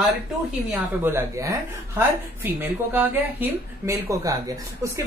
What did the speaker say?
Her to him यहाँ पे बोला गया है, हर फीमेल को कहा गया, हिम मेल को कहा गया। उसके।